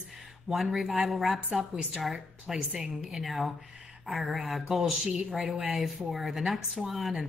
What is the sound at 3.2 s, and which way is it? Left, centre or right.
A woman's voice, centre.